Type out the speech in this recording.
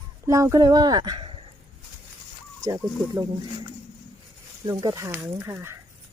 เราก็เลยว่า จะไปขุดลงกระถางค่ะ